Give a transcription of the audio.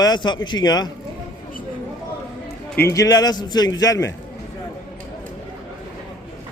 Bayağı satmışsın ya. İncirler nasıl senin, güzel mi?